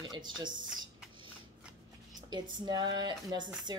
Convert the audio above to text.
It's not necessarily.